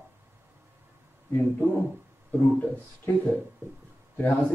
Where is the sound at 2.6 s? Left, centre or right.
Left.